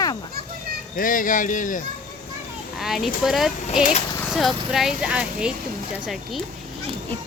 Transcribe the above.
हे गाडी आली. आणि परत एक सरप्राईज आहे तुमच्यासाठी.